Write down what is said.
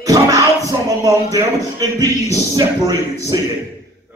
Come out from among them and be ye separated, said.